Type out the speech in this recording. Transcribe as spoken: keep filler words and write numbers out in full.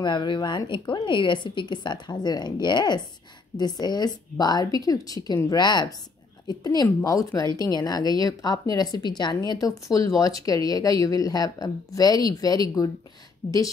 Everyone, एक और नई रेसिपी के साथ हाजिर हैं। Yes, this is barbecue chicken wraps. इतने माउथ मेल्टिंग है ना, अगर ये आपने रेसिपी जाननी है तो फुल वॉच करिएगा। You will have a very very good dish.